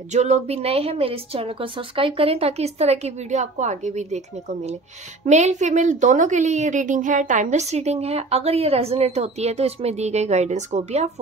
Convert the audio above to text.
जो लोग भी नए हैं मेरे इस चैनल को सब्सक्राइब करें ताकि इस तरह की वीडियो आपको आगे भी देखने को मिले। मेल फीमेल दोनों के लिए ये रीडिंग है, टाइमलेस रीडिंग है। अगर ये रेजोनेट होती है तो इसमें दी गई गाइडेंस को भी आप